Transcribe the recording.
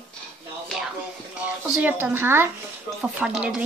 Ja. Og så kjøpte jeg den her. Forferdelig dritt.